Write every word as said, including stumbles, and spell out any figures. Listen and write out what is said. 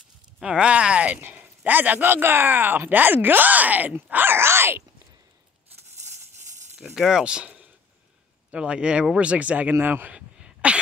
All right. That's a good girl. That's good. All right. Good girls. They're like, yeah, well, we're zigzagging though.